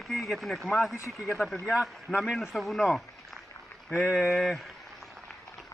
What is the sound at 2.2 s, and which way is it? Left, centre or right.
Speech, centre.